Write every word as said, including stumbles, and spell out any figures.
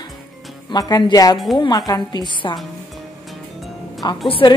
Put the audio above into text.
Makan jagung, makan pisang. Aku sering.